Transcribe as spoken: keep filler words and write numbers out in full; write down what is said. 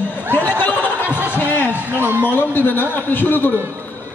হেলে কলম ব্যবসা শেষ। না না, মলম দিবে না, আপনি শুরু করুন।